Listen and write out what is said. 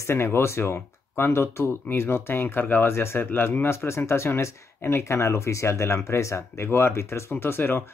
Este negocio, cuando tú mismo te encargabas de hacer las mismas presentaciones en el canal oficial de la empresa de GoArbit 3.0.